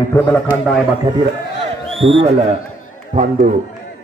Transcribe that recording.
ප්‍රබල කණ්ඩායමක් හැටියට දුර්වල පන්දු.